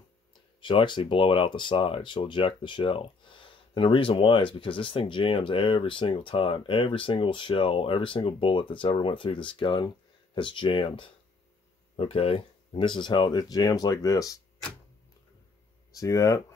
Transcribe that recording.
She'll actually blow it out the side. She'll eject the shell. And the reason why is because this thing jams every single time. Every single shell, every single bullet that's ever went through this gun has jammed. Okay? And this is how it jams, like this. See that?